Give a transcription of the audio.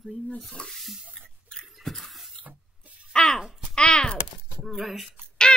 Clean this up. Ow! Ow! Right.